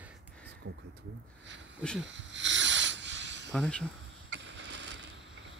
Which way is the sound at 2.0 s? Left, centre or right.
Right.